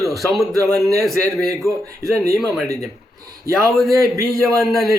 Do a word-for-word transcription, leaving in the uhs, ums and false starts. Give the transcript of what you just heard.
ಸಮುದ್ರವನ್ನೇ ಸೇರಬೇಕು, ಇದನ್ನು ನಿಯಮ ಮಾಡಿದೆ. ಯಾವುದೇ ಬೀಜವನ್ನು.